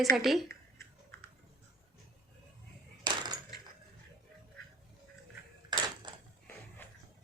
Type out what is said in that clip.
साठी.